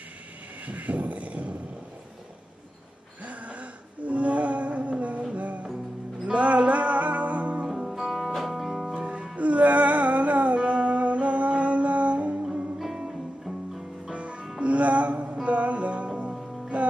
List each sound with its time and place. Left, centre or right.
0.7 s a sound: right
3.3 s a sound: right
6.3 s music: right
7.6 s music: centre
8.0 s music: centre
8.4 s music: centre
8.9 s music: right
9.4 s music: right
12.7 s music: centre
14.1 s music: right
16.1 s music: right
16.7 s music: right